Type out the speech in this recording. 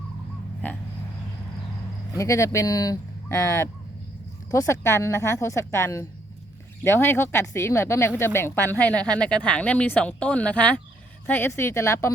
ค่ะ อันนี้ก็จะเป็น ทศกัณฐ์นะคะ ทศกัณฐ์ เดี๋ยวให้เขากัดสีอีกหน่อยป้าแมวก็จะแบ่งปันให้นะคะ ในกระถางเนี่ยมีสองต้นนะคะ ถ้า FC จะรับป้า